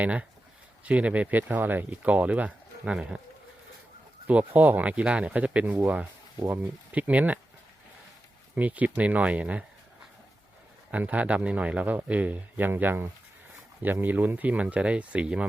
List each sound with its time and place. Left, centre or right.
0.0 s speech: centre
4.3 s speech: centre
8.5 s speech: centre
10.9 s speech: centre